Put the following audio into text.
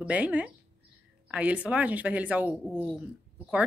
Bem, né? Aí eles falaram, ah, a gente vai realizar o corte.